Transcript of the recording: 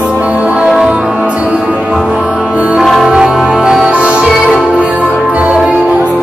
Belong to. The ship will carry us.